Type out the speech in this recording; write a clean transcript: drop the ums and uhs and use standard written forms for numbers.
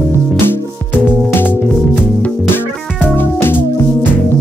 (no speech)